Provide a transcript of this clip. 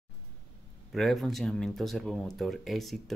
Prueba de funcionamiento servomotor éxito.